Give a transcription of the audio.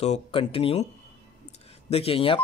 तो कंटिन्यू। देखिए यहाँ।